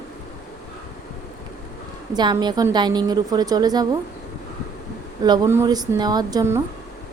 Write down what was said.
যে আমি এখন ডাইনিংয়ের উপরে চলে যাব লবণ মরিচ নেওয়ার জন্য।